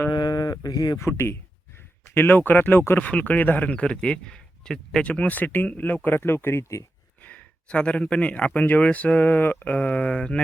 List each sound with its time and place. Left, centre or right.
0.3 s a sound: left
0.9 s speech: left
3.1 s speech: left
5.0 s speech: left
7.2 s speech: left
9.7 s speech: left